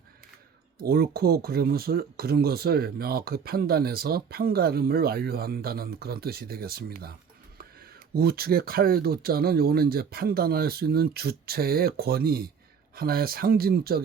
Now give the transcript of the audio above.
옳고 그른 것을 명확하게 판단해서 판가름을 완료한다는 그런 뜻이 되겠습니다. 우측의 칼도자는 요거는 이제 판단할 수 있는 주체의 권위, 하나의 상징적.